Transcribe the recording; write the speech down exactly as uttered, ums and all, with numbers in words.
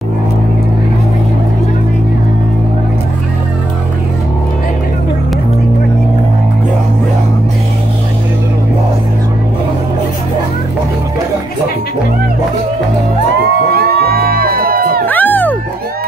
Oh!